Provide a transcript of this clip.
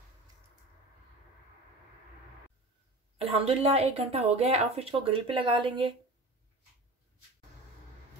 अल्हम्दुलिल्लाह 1 घंटा हो गया है। अब फिश को ग्रिल पे लगा लेंगे।